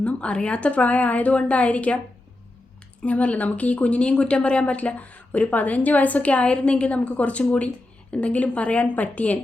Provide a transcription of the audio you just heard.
ഒന്നും അറിയാത്ത പ്രായമായതുകൊണ്ടായിരിക്കാം. ഞാൻ പറഞ്ഞില്ല, നമുക്ക് ഈ കുഞ്ഞിനെയും കുറ്റം പറയാൻ പറ്റില്ല. ഒരു 15 വയസ്സൊക്കെ ആയിരുന്നെങ്കിൽ നമുക്ക് കുറച്ചും കൂടി എന്തെങ്കിലും പറയാൻ പറ്റിയേനെ.